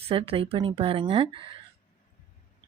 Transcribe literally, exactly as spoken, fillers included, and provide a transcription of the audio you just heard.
Try பண்ணி பாருங்கள்.